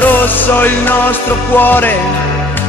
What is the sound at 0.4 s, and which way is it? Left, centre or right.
Music, left.